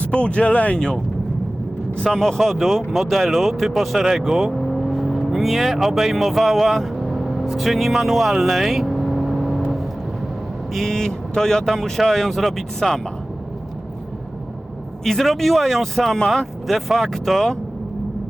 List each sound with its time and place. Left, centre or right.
0.0 s speech: left
2.0 s speech: centre
4.7 s vehicle: centre
10.8 s speech: centre
15.0 s speech: centre